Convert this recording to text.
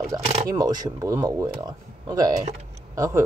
咋？啲毛全部都冇嘅原來。OK，啊佢。